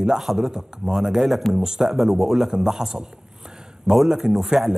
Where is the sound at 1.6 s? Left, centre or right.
Centre.